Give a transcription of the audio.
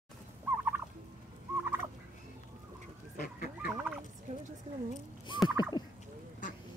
Poor turkey's like, oh, guys, can we just get along?